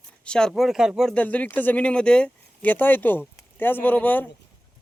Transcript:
शारपड, खारपड, दलदलयुक्त जमिनीमध्ये घेता येतो. त्याचबरोबर.